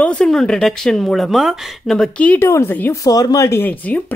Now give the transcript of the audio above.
ரோசன்முண்ட் reduction மூலமாக நம்ம கீட்டோன்ஸையும் ஃபார்மால்டிஹைட்ஸையும்